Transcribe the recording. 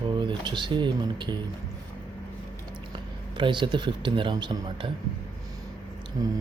ఇది వచ్చేసి మనకి ప్రైస్ అయితే 15 దిరామ్స్ అనమాట.